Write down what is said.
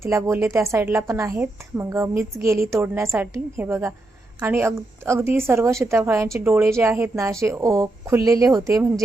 तिला बोलले त्या साईडला पण आहेत, मग मीच गेली तोडण्यासाठी. हे बघा, आणि अगदी सर्व सीताफळांचे डोळे जे आहेत ना असे खुललेले होते, म्हणजे.